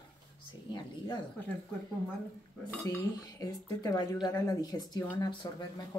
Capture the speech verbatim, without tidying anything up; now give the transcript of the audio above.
Sí, al hígado. Para el cuerpo humano, ¿verdad? Sí, este te va a ayudar a la digestión, a absorber mejor.